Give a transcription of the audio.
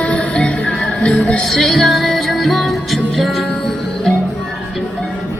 누가 시간을 좀 멈춰봐.